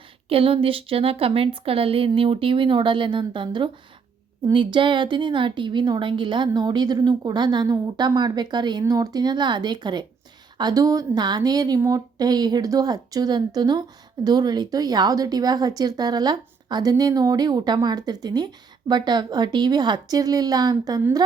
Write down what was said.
ಕೆಲವೊಂದಿಷ್ಟು ಜನ ಕಮೆಂಟ್ಸ್ಗಳಲ್ಲಿ ನೀವು ಟಿವಿ ನೋಡಲ್ಲೇನಂತಂದರು. ನಿಜ ಹೇಳ್ತೀನಿ, ನಾ ಟಿವಿ ನೋಡೋಂಗಿಲ್ಲ. ನೋಡಿದ್ರೂ ಕೂಡ ನಾನು ಊಟ ಮಾಡ್ಬೇಕಾದ್ರೆ ಏನು ನೋಡ್ತೀನಲ್ಲ ಅದೇ ಖರೆ. ಅದು ನಾನೇ ರಿಮೋಟ್ ಹಿಡಿದು ಹಚ್ಚೋದಂತೂ ದೂರ ಉಳೀತು. ಯಾವುದು ಟಿವ್ಯಾಗ ಹಚ್ಚಿರ್ತಾರಲ್ಲ ಅದನ್ನೇ ನೋಡಿ ಊಟ ಮಾಡ್ತಿರ್ತೀನಿ. ಬಟ್ ಟಿವಿ ಹಚ್ಚಿರಲಿಲ್ಲ ಅಂತಂದ್ರೆ.